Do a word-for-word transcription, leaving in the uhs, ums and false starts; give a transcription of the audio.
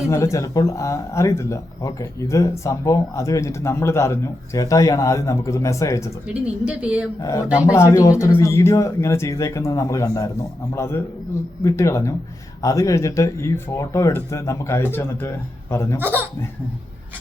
എന്നല്ല, ചിലപ്പോൾ ആ, അറിയത്തില്ല. ഓക്കെ, ഇത് സംഭവം അത് കഴിഞ്ഞിട്ട് നമ്മളിത് അറിഞ്ഞു. ചേട്ടായിയാണ് ആദ്യം നമുക്കിത് മെസ്സേജ് അയച്ചത്. എടി, നിന്റെ പേര് നമ്മൾ ആദ്യം ഓർത്തൊരു വീഡിയോ ഇങ്ങനെ ചെയ്തേക്കുന്നത് നമ്മൾ കണ്ടായിരുന്നു. നമ്മളത് വിട്ട് കളഞ്ഞു. അത് കഴിഞ്ഞിട്ട് ഈ ഫോട്ടോ എടുത്ത് നമുക്ക് അയച്ചു തന്നിട്ട് പറഞ്ഞു.